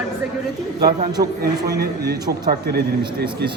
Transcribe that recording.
Bize göre değil ki. Zaten çok en son yine çok takdir edilmişti eski.